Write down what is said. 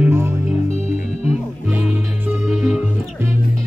Molly. Maybe next year.